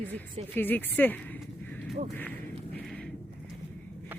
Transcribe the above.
ফিজিক্সে।